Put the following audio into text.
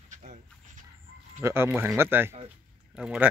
Rồi ôm qua hàng mít đây. Ôm qua đây.